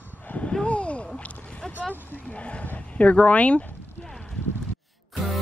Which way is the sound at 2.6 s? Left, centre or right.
Left.